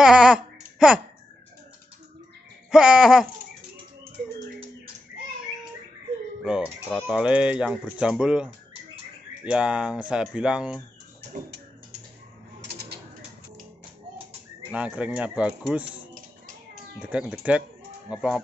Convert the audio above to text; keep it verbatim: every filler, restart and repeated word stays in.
Ha ha ha. Loh, trotole yang berjambul yang saya bilang nangkringnya bagus, degek-degek, ngeplong.